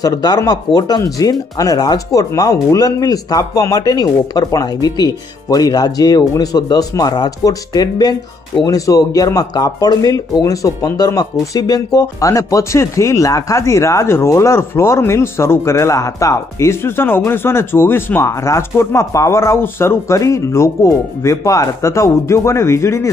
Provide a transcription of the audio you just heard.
સરદારમાં cotton જીન અને રાજકોટમાં woollen મિલ સ્થાપવા માટેની ઓફર પણ આવી હતી. વળી રાજ્યએ 1910માં રાજકોટ સ્ટેટ બેંક, 1911માં કાપડ મિલ, 1915માં કૃષિ બેંકો અને પછીથી લાખાજી રાજ રોલર ફ્લોર મિલ શરૂ કરેલા હતા. ઈસવીસન 1924માં રાજકોટમાં પાવર હાઉસ શરૂ કરી લોકો, વેપાર તથા ઉદ્યોગોને વીજળીની